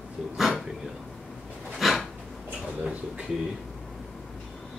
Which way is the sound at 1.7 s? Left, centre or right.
Centre.